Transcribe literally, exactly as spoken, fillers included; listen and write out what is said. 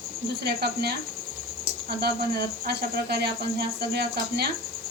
दुसऱ्या कापण्या. आता आपण अशा प्रकारे आपण ह्या सगळ्या कापण्या.